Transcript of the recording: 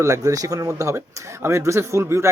Luxury শিফনের মধ্যে হবে। আমি ড্রেসের ফুল ভিউটা।